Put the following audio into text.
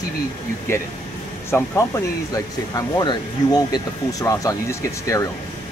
TV, you get it. Some companies, like say Time Warner, you won't get the full surround sound. You just get stereo.